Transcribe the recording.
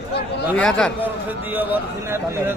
2000।